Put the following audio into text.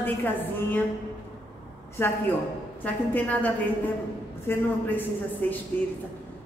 Dicasinha, isso aqui, ó. Isso aqui não tem nada a ver, né? Você não precisa ser espírita.